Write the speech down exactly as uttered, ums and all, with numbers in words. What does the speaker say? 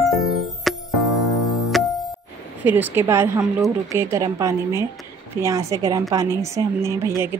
फिर उसके बाद हम लोग रुके गर्म पानी में। फिर यहाँ से गर्म पानी से हमने भैया की।